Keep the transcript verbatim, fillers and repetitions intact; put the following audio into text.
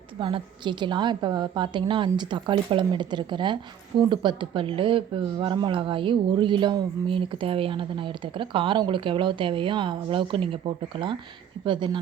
வணக்கிக்கலாம். இப்போ பார்த்தீங்கன்னா அஞ்சு தக்காளி பழம் எடுத்துருக்கிறேன், பூண்டு பத்து பல், வரமிளகாய் ஒரு கிலோ மீனுக்கு தேவையானது நான் எடுத்துருக்கிறேன். காரம் உங்களுக்கு எவ்வளோ தேவையோ அவ்வளோவுக்கு நீங்கள் போட்டுக்கலாம். இப்போ இது.